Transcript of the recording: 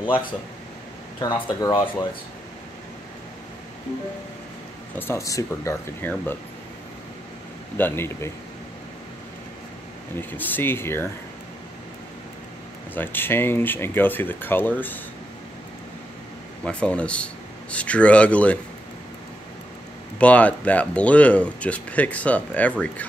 Alexa, turn off the garage lights. So it's not super dark in here, but it doesn't need to be. And you can see here, as I change and go through the colors, my phone is struggling. But that blue just picks up every